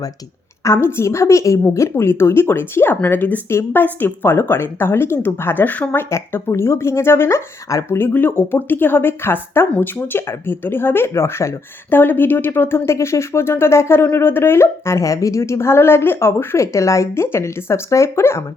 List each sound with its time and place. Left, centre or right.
0.6 s speech: left
6.1 s speech: left
11.9 s speech: left